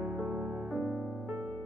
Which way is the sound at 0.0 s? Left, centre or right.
Right.